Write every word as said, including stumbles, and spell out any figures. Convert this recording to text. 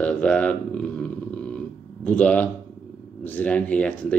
Və bu da Zirənin heyətində.